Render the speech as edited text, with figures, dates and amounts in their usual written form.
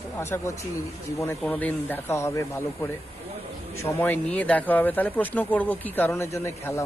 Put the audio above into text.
আশা করছি জীবনে কোনোদিন দেখা হবে, ভালো করে সময় নিয়ে দেখা হবে, তাহলে প্রশ্ন করব কি কারণের জন্য খেলা।